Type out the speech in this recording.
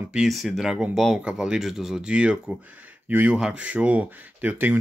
Piece, Dragon Ball, Cavaleiros do Zodíaco, Yu Yu Hakusho. Eu tenho